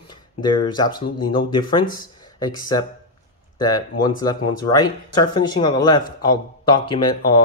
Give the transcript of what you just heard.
There's absolutely no difference except that one's left, one's right. Start finishing on the left, I'll document